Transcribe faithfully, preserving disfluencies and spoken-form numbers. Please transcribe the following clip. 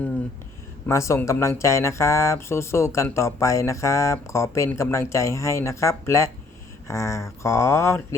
มาส่งกำลังใจนะครับ สู้ๆกันต่อไปนะครับ ขอเป็นกำลังใจให้นะครับ และ อ่าขอ